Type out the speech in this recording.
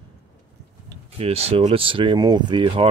Okay, so let's remove the hard